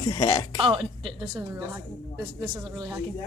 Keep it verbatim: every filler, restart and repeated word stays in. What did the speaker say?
Hack. Oh, this isn't real hacking. This this isn't really hacking.